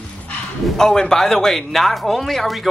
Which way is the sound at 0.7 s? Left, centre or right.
Centre.